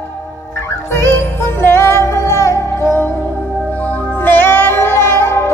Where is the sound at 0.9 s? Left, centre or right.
Left.